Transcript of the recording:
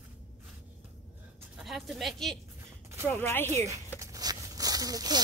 I have to make it from right here.